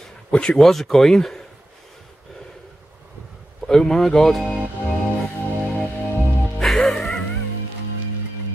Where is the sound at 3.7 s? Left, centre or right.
Centre.